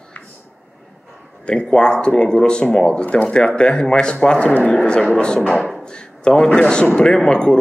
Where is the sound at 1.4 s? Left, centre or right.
Centre.